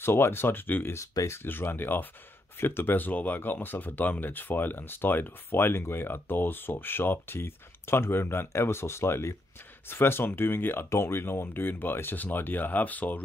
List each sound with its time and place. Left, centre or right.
0.0 s speech: left
0.9 s speech: left
1.4 s speech: left
10.9 s speech: left
11.4 s speech: left